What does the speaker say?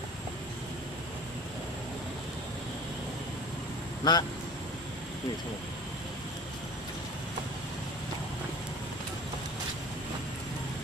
Nak. Sini, sini.